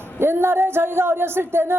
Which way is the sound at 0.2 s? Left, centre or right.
Right.